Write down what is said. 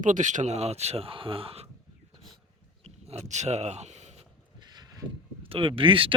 প্রতিষ্ঠান, আচ্ছা, হ্যাঁ, আচ্ছা। তবে ব্রিজটা।